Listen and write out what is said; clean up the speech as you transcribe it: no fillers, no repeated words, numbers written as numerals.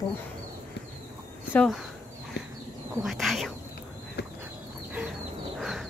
Po. So, kuha tayo.